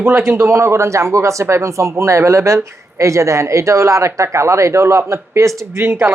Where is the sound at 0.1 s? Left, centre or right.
Right.